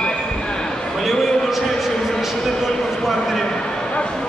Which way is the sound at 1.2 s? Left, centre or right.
Centre.